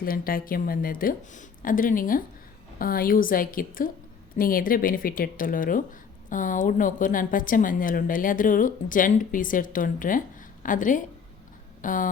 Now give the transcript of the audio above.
ಹಾಕ್ಯಂಬಂದದ್ದು. ಆದರೆ ನಿಂಗೆ ಯೂಸ್ ಆಕಿತ್ತು, ನಿಂಗೆ ಇದ್ರೆ ಬೆನಿಫಿಟ್ ಎಡ್ತೊಲ್ಲರು. ಉಡ್ನೋಕರು ನಾನು ಪಚ್ಚ ಮಂಜಲ್ ಉಂಡಲ್ಲಿ ಅದ್ರ ಜಂಡ್ ಪೀಸ್ ಎಡ್ತೊಂಡ್ರೆ ಆದರೆ.